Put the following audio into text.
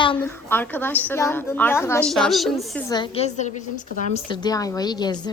Yandım. Arkadaşlar, Yandın, yandın, yandın. arkadaşlar şimdi size gezdirebildiğimiz kadar Mr. DIY'yi gezdirdik.